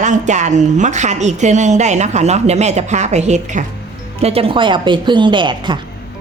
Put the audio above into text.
ล้างจานมาขัดอีกเทื่อนึงได้นะคะเนาะเดี๋ยวแม่จะพาไปเฮ็ดค่ะ แล้วจังค่อยเอาไปพึ่งแดดค่ะ